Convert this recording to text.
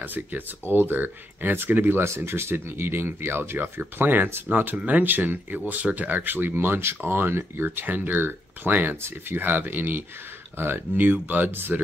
As it gets older, and it's going to be less interested in eating the algae off your plants. Not to mention, it will start to actually munch on your tender plants if you have any new buds that